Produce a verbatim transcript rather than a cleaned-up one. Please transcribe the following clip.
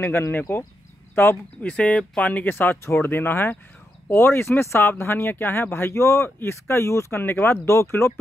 गन्ने को, तब इसे पानी के साथ छोड़ देना है। और इसमें सावधानियां क्या हैं भाइयों, इसका यूज़ करने के बाद दो किलो।